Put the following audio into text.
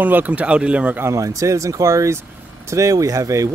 And welcome to Audi Limerick Online Sales Inquiries. Today we have a